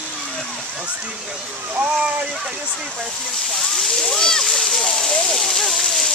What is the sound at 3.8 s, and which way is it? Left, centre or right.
Splash, centre.